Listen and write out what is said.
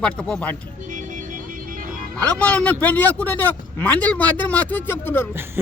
పట్టుకపో బంటి. మళ్ళీ మళ్ళీ నేను పెళ్లి చేసుకుంటే మందులు మధ్యలో మాత్రమే చెప్తున్నారు.